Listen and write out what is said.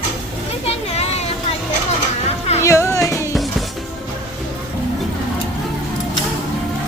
ไม่ใช่เนื้ออะไรนะคะเนื้อหมาค่ะ เย้ย